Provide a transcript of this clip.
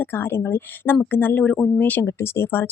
കാര്യങ്ങളിൽ നമുക്ക് നല്ലൊരു ഉന്മേഷം കിട്ടും ഇസ്തിഗ്ഫാർ.